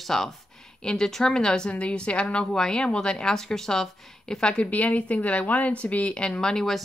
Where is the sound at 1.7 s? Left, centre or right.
Left.